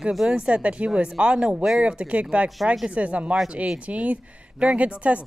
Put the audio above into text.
Kokubun said that he was unaware of the kickback practices on March 18th during his